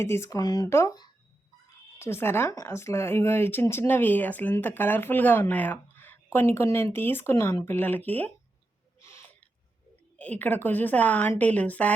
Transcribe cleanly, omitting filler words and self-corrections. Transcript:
తీసుకుంటూ చూసారా అసలు ఇగో చిన్న చిన్నవి అసలు ఎంత కలర్ఫుల్గా ఉన్నాయో. కొన్ని కొన్ని నేను తీసుకున్నాను పిల్లలకి. ఇక్కడ చూసా ఆంటీలు.